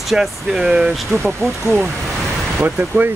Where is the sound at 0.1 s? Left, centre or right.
Centre.